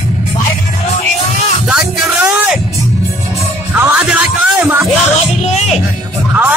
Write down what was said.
Like कर रहे, आवाज लाइक कर।